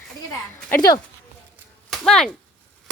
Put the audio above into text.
അടിച്ചോ. 1.